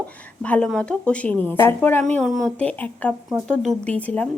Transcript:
ভালো মতো কষিয়ে নিয়েছি। তারপর আমি ওর মধ্যে 1 কাপ মতো দুধ দিয়েছিলাম।